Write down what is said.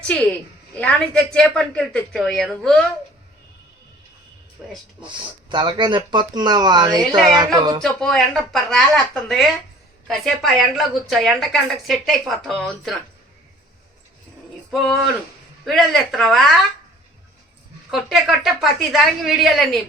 తెచ్చి యాని తెచ్చి ఏ పనికి వెళ్ళి తెచ్చావయ్యా నువ్వు? వేస్ట్ మొఖం. తలకాయ నొప్పి వస్తుందమ్మా నీతో వెళ్ళి ఎండలో నాకు. కూర్చోపో, ఎండ రాలేస్తుంది. కాసేపు ఆ ఎండలో కూర్చో, ఎండకండకు సెట్ అయిపోతావు వంతున. పోను వీడియోలు తెస్తున్నావా? కొట్టే కొట్టే ప్రతి దానికి వీడియోలన్నీ.